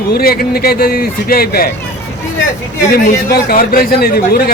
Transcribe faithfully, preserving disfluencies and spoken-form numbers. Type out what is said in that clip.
ఊరు ఎక్కడికి అయితే ఇది సిటీ అయిపోయాయి. ఇది మున్సిపల్ కార్పొరేషన్, ఇది ఊరు.